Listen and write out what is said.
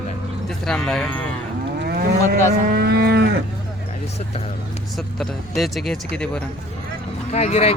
तिसऱ्यांदा आहे का? किंमत काय सांग? 70,000. 70. द्यायचं घ्यायचं किती पर्यंत? काय गिरायक.